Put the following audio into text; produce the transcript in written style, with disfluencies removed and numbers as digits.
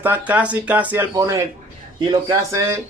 Está casi casi al poner y lo que hace es